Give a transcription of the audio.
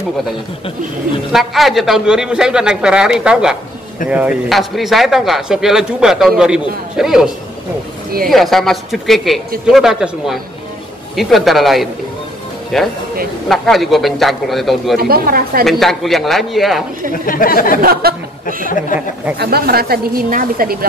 Katanya. Nak aja tahun 2000 saya udah naik Ferrari, tahu nggak? Iya. Aspri saya tahu nggak? Sophia Latjuba tahun 2000. Serius? Iya, sama Cut Keke. Coba baca semua. Itu antara lain. Ya. Nak aja gue mencangkul katanya tahun 2000. Abang merasa mencangkul yang lain ya. Abang merasa dihina bisa dibilang.